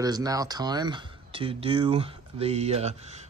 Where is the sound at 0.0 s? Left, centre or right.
Centre.